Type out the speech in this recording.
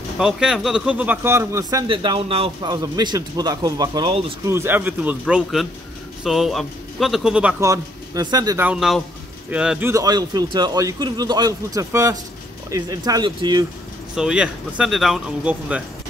Okay, I've got the cover back on. I'm going to send it down now. That was a mission to put that cover back on. All the screws, everything was broken. So I've got the cover back on. I'm going to send it down now. Do the oil filter, or you could have done the oil filter first. It's entirely up to you. So yeah, we'll send it down and we'll go from there.